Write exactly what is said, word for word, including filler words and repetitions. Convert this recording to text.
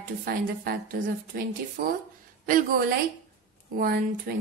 To find the factors of twenty-four, we'll go like one,